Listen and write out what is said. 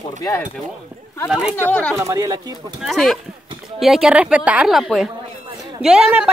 Por viaje, según la ley que ha puesto la Mariela aquí, pues. Sí. Y hay que respetarla, pues. Yo ya me